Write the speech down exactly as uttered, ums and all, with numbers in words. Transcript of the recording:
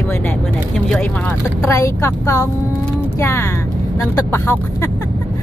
មើលណែមើលណែខ្ញុំយកអីមកទឹកត្រីកោះកុងចានិងទឹកប្រហុក។